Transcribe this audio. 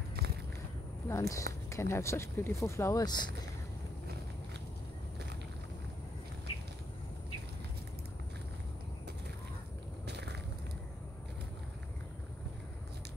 Plants can have such beautiful flowers.